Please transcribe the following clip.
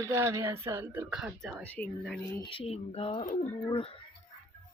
गावी असाल तर खात जावा शेंगदाणे, शेंगा, गूळ.